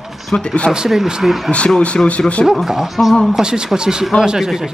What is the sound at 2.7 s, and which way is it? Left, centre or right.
Speech, centre.